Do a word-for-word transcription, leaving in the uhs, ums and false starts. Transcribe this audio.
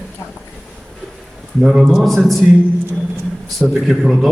Дякую. Мироносиці все-таки продовжують.